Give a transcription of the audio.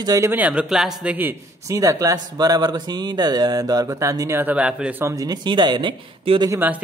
जहिले पनि हाम्रो क्लासदेखि सिधा क्लास बराबरको सिधा धरको तानिदिने अथवा आफूले सम्झिने सिधा हेर्ने, त्योदेखि माथि।